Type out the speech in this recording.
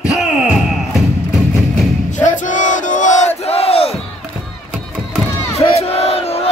타! 최춘우 화이팅! 최춘우.